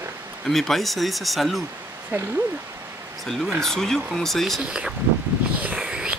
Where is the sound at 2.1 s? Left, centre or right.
Right.